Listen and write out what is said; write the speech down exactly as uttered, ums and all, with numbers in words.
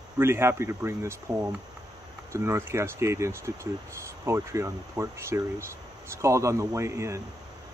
Really happy to bring this poem to the North Cascade Institute's Poetry on the Porch series. It's called On the Way In.